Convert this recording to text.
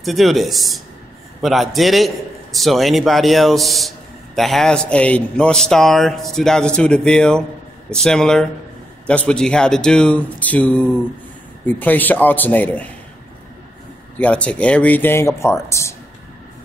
To do this. But I did it, so anybody else that has a Northstar 2002 DeVille or similar, that's what you have to do to replace your alternator. You got to take everything apart.